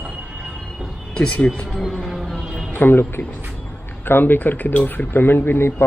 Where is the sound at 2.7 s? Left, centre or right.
Left.